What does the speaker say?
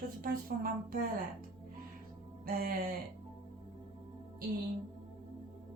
Drodzy Państwo, mam pelet. I